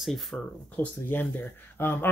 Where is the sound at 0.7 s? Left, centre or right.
Left.